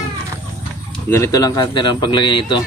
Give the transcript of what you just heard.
Ganito lang kater ang paglagay nito.